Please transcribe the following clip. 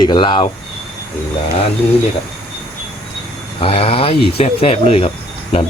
กันลาว นะนี่เลยครับ ไอ้แซ่บๆเลยครับน้ำ